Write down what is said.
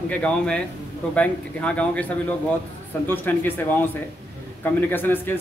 उनके गांव में तो बैंक यहाँ गांव के सभी लोग बहुत संतुष्ट हैं इनकी सेवाओं से। Communication skills.